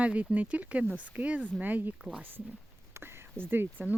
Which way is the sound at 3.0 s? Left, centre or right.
Right.